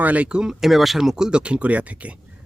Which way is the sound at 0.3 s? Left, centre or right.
Right.